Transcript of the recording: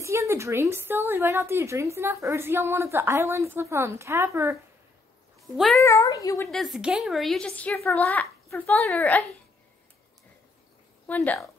Is he in the dreams still? Do I not do the dreams enough? Or is he on one of the islands with Cap? Or where are you in this game? Are you just here for fun? Or I... Window.